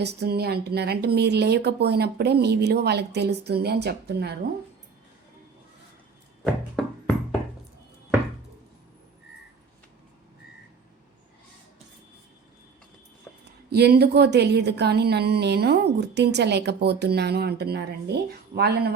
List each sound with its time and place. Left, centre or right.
0.0 s a woman's voice: right
6.8 s music: centre
13.4 s a woman's voice: right